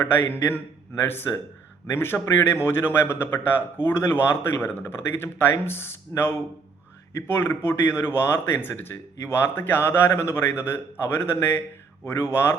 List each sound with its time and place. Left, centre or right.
0.0 s a man's voice: left